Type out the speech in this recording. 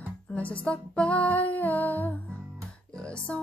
Unless I stuck by ya. You're so.